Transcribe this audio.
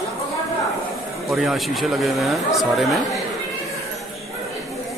और यहाँ शीशे लगे हुए हैं सारे में।